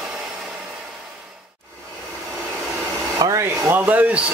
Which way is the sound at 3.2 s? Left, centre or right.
Right.